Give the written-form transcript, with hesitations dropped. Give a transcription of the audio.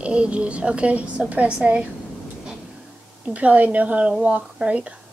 Ages. Okay, so press A. You probably know how to walk, right?